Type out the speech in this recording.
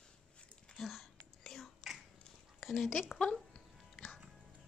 يلا Leo, can I take one?